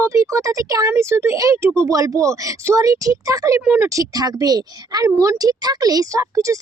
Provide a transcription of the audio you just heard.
অভিজ্ঞতা থেকে আমি শুধু এইটুকু বলবো, শরীর ঠিক থাকলে মনও ঠিক থাকবে, আর মন ঠিক থাকলেই সব কিছু।